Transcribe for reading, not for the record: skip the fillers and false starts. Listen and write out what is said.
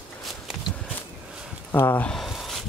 ああ。